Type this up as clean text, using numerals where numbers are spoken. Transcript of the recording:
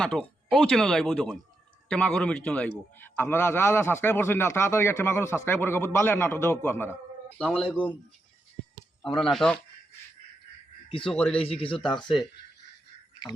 নাটক অউ চ্যানেল আইবো, দেখইন, টেমা গরম ইউটিউব চ্যানেল আইবো। আপনারা যারা যারা সাবস্ক্রাইব করছইন না, তাড়াতাড়ি গিয়া টেমা গরম সাবস্ক্রাইব করে, বহুত ভালা নাটক দেখউক্কা আপনারা। আসসালামু আলাইকুম। আমরা নাটক কিছু করি লাইছি, কিছু থাকছে।